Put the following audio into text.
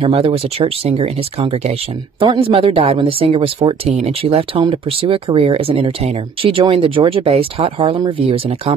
Her mother was a church singer in his congregation. Thornton's mother died when the singer was 14, and she left home to pursue a career as an entertainer. She joined the Georgia-based Hot Harlem Revue as an